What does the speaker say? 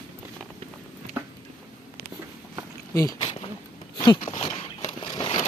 Eh.